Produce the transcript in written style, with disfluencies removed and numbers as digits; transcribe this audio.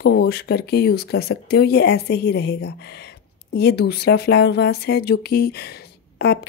Wash करके use कर सकते हो, ये ऐसे ही रहेगा। ये दूसरा फ्लावर वास है जो कि आपके।